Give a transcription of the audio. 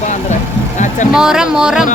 Muharram Muharram.